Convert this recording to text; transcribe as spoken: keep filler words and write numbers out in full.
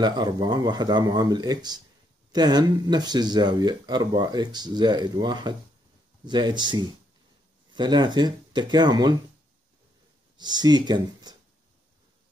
أربعة، واحد على معامل x، tan نفس الزاوية أربعة x زائد واحد زائد c. ثلاثة تكامل secant.